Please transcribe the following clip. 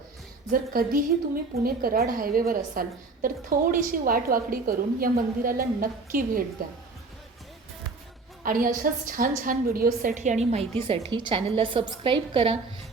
जर कधीही तुम्ही पुणे कराड हायवेवर असाल तर थोडीशी वाट वाकडी करून या मंदिराला नक्की भेट द्या. आणि अशाच छान छान व्हिडिओजसाठी आणि माहितीसाठी चॅनलला सबस्क्राईब करा.